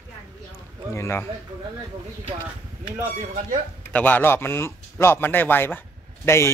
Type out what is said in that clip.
นี่เนาะ เล่นพวกนั้นเล่นพวกนี้ดีกว่า นี่รอบดีกว่ากันเยอะ แต่ว่ารอบมันได้ไวปะได้